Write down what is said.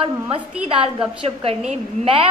और मस्तीदार गपशप करने। मैं।